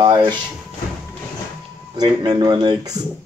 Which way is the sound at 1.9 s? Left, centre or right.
Right.